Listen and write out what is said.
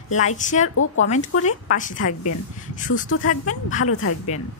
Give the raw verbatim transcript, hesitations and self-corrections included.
Like, share ও comment করে পাশে থাকবেন। সুস্থ থাকবেন, ভালো থাকবেন।